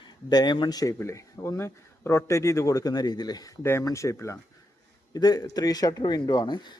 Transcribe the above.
Diamond ഷേപ്പിൽ ഒന്ന് rotate ചെയ്ത് കൊടുക്കുന്ന രീതിയിൽ ഡയമണ്ട് ഷേപ്പിലാണ്. ഇത് 3 ഷട്ടർ വിൻഡോ ആണ്.